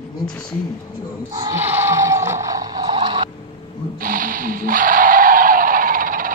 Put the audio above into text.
Need to see.